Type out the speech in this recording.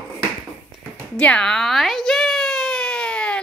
Giỏi, yeah.